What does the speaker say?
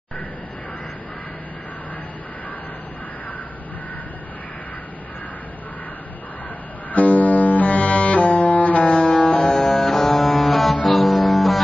(no speech)